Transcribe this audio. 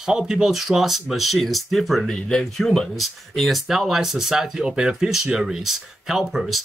How people trust machines differently than humans in a stylized society of beneficiaries, helpers.